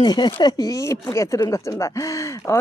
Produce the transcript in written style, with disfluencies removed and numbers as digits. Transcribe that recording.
이쁘게 들은 것 좀 나.